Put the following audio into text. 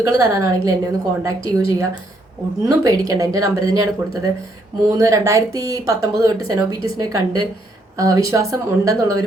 തരാനാണെങ്കിൽ എന്നെ ഒന്ന് കോൺടാക്ട് ചെയ്യുകയോ ചെയ്യുക. ഒന്നും പേടിക്കേണ്ട, എന്റെ നമ്പർ തന്നെയാണ് കൊടുത്തത്. 2019 തൊട്ട് സെനോബീറ്റീസിനെ കണ്ട് വിശ്വാസം ഉണ്ടെന്നുള്ളവർ.